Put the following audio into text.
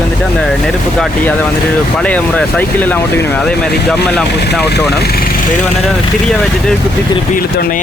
வந்துட்டு அந்த நெருப்பு காட்டி அதை வந்துட்டு பழைய முறை சைக்கிள் எல்லாம் ஓட்டுக்கணும், அதே மாதிரி கம் எல்லாம் பூசி தான் ஒட்டணும். இது வந்துட்டு அந்த திரியை வச்சுட்டு குத்தி திருப்பி இழுத்தோடனே.